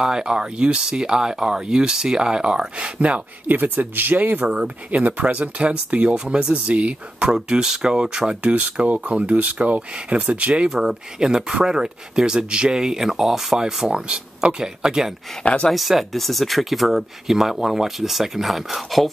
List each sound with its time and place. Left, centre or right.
0.0 s speech: centre
3.4 s speech: right
4.5 s speech: right
10.7 s speech: centre
15.4 s speech: left
15.7 s speech: centre